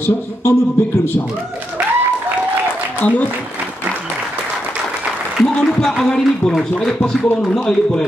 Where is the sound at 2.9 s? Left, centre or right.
Left.